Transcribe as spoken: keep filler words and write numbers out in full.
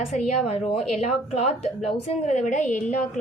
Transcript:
சரியாக வரும். எல்லா கிளாத் ப்ளவுஸுங்கிறத விட எல்லா.